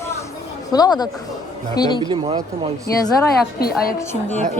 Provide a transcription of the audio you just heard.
Bulamadık. Peeling. Nereden bileyim hayatım hangisi? Yazar ayak için diye.